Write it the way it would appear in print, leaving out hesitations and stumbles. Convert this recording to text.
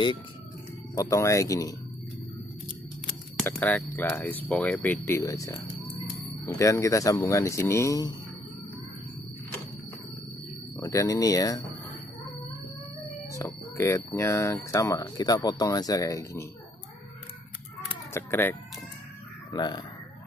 Potong kayak gini. Cekrek lah, pokoknya pede aja. Kemudian kita sambungkan di sini. Kemudian ini ya, soketnya sama, kita potong aja kayak gini. Cekrek. Nah.